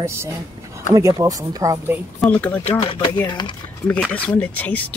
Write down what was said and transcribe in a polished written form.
I'm gonna get both of them probably. Oh, look a little dark, but yeah. I'm gonna get this one, the taste.